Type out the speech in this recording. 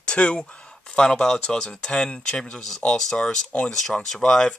2, Final Battle 2010, Champions vs. All-Stars, Only the Strong Survive.